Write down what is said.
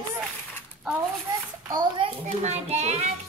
All this in my bag.